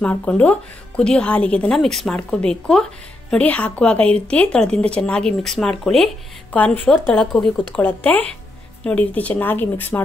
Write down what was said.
ಮಾಡಿಕೊಂಡು ಕುದಿಯೋ ಹಾಲಿಗೆ ಇದನ್ನು ಮಿಕ್ಸ್ ಮಾಡ್ಕೋಬೇಕು. ನೋಡಿ, ಹಾಕುವಾಗ ಈ ರೀತಿ ತಳದಿಂದ ಚೆನ್ನಾಗಿ ಮಿಕ್ಸ್ ಮಾಡ್ಕೊಳ್ಳಿ. ಕಾರ್ನ್ಫ್ಲೋರ್ ತಳಕ್ಕೆ ಹೋಗಿ ಕುತ್ಕೊಳ್ಳುತ್ತೆ. ನೋಡಿ, ಈ ರೀತಿ ಚೆನ್ನಾಗಿ ಮಿಕ್ಸ್.